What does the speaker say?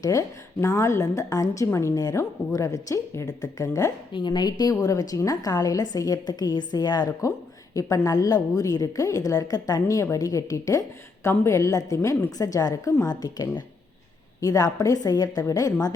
4லேருந்து 5 மணி நேரம் ஊற வச்சு எடுத்துக்கங்க. நீங்கள் நைட்டே ஊற வச்சிங்கன்னா காலையில் செய்யறதுக்கு ஈஸியாக இருக்கும். இப்போ நல்லா ஊறி இருக்குது. இதில் இருக்க தண்ணியை வடிகட்டிட்டு கம்பு எல்லாத்தையுமே மிக்சர் ஜாருக்கு மாற்றிக்கங்க. இதை அப்படியே செய்யறதை விட இது மாதிரி.